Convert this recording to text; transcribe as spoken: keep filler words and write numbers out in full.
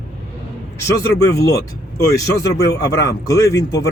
Що зробив Лот? Ой, що зробив Авраам? Коли він повернувся?